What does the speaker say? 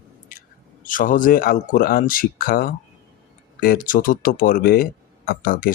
সহজে আল কোরআন শিক্ষা এর চতুর্থ পর্বে আপনাকে।